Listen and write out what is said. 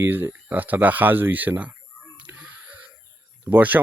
রাস্তাটা কাজ হইছে না। বর্ষা।